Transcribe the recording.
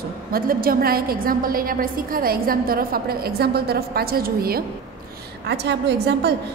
મતલબ જે હમણાં એક એક્ઝામ્પલ લઈને આપણે શીખાતા, એક્ઝામ્પલ તરફ પાછા જોઈએ. આ છે આપણું એક્ઝામ્પલ.